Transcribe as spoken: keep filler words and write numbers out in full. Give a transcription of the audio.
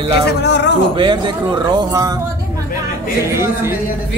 Ese color rojo. Cruz Verde, Cruz Roja. Sí, sí.